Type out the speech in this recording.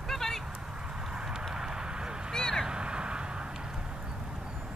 Go, buddy. Theater.